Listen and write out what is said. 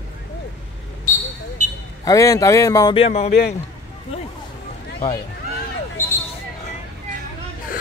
Está bien, vamos bien, vamos bien. Vaya.